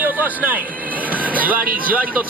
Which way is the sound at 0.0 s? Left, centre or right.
Right.